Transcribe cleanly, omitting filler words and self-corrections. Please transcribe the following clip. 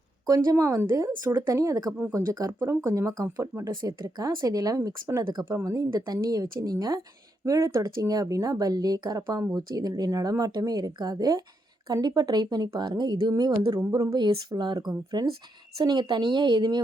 கொஞ்சமாக வந்து சுடு தண்ணி, அதுக்கப்புறம் கொஞ்சம் கற்பூரம், கொஞ்சமாக கம்ஃபர்ட் மட்டும் சேர்த்துருக்கேன். ஸோ இது எல்லாமே மிக்ஸ் பண்ணதுக்கப்புறம் வந்து இந்த தண்ணியை வச்சு நீங்கள் வீடு தொடச்சிங்க அப்படின்னா பல்லி, கரப்பாம்பூச்சி இதனுடைய நடமாட்டமே இருக்காது. கண்டிப்பாக ட்ரை பண்ணி பாருங்கள். இதுவுமே வந்து ரொம்ப ரொம்ப யூஸ்ஃபுல்லாக இருக்கும் ஃப்ரெண்ட்ஸ். ஸோ நீங்கள் தனியாக எதுவுமே.